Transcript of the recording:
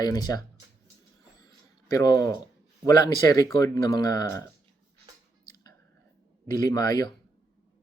Ni siya. Pero wala ni siya record nga mga dili maayo.